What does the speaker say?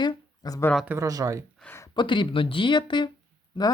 Збирати врожай. Потрібно діяти. Да?